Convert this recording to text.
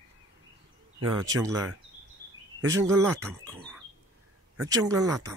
Ja ciągle latam, kurwa. Ja ciągle latam.